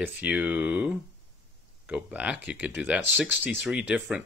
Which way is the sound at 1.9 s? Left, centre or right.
Right.